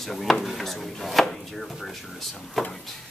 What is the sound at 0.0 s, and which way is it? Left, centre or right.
Speech, centre.